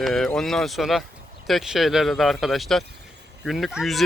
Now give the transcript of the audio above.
Ondan sonra tek şeylerde de arkadaşlar günlük 100.